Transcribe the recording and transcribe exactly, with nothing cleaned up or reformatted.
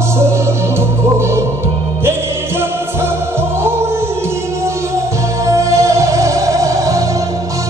놓고 백일장사 올리는데.